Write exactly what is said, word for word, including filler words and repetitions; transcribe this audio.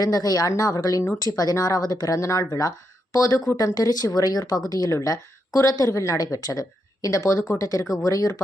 பெருந்தகை அண்ணா அவர்களின் நூற்றி பதினாறாவது பிறந்தநாள் விழா பொதுக்கூட்டம் திருச்சி உறையூர் பகுதியில் உள்ள குரத்தெருவில் நடைபெற்றது. இந்த பொதுக்கூட்டத்திற்கு உறையூர்.